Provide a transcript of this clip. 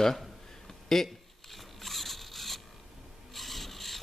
E.